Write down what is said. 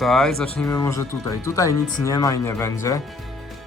Tutaj, zacznijmy może tutaj. Tutaj nic nie ma i nie będzie.